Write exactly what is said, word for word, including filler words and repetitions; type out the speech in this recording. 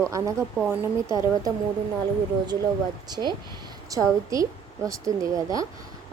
అనగా పౌర్ణమి తర్వాత మూడు నాలుగు రోజులు వచ్చే చవితి వస్తుంది కదా.